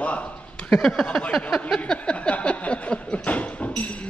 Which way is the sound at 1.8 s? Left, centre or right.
Left.